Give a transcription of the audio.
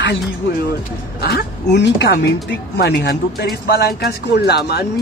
Cali, weón. Ah, únicamente manejando tres palancas con la mano.